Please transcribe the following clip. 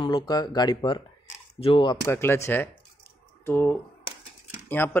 हम लोग का गाड़ी पर जो आपका क्लच है, तो यहाँ पर।